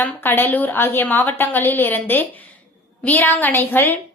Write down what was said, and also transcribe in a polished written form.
கடலூர் ஆகிய மாவட்டங்களில் இருந்து வீராங்கனைகள்.